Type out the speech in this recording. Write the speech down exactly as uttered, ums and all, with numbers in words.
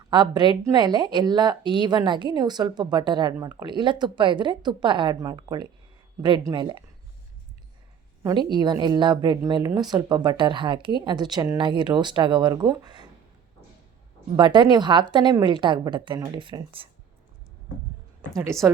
ಆ ಬ್ರೆಡ್ ಮೇಲೆ ಎಲ್ಲ ಈವನ್ ಆಗಿ ನೀವು ಸ್ವಲ್ಪ ಬಟರ್ ಆ್ಯಡ್ ಮಾಡ್ಕೊಳ್ಳಿ, ಇಲ್ಲ ತುಪ್ಪ ಇದ್ದರೆ ತುಪ್ಪ ಆ್ಯಡ್ ಮಾಡ್ಕೊಳ್ಳಿ ಬ್ರೆಡ್ ಮೇಲೆ. ನೋಡಿ, ಈವನ್ ಎಲ್ಲ ಬ್ರೆಡ್ ಮೇಲೂ ಸ್ವಲ್ಪ ಬಟರ್ ಹಾಕಿ ಅದು ಚೆನ್ನಾಗಿ ರೋಸ್ಟ್ ಆಗೋವರೆಗೂ. ಬಟರ್ ನೀವು ಹಾಕ್ತಾನೆ ಮೆಲ್ಟ್ ಆಗಿಬಿಡುತ್ತೆ ನೋಡಿ ಫ್ರೆಂಡ್ಸ್. ನೋಡಿ, ಸ್ವಲ್ಪ.